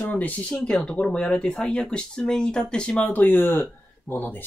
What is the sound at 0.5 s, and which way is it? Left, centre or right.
Speech, centre.